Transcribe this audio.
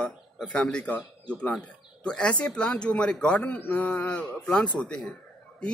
Family का जो plant है। तो ऐसे प्लांट जो हमारे गार्डन प्लांट्स होते हैं,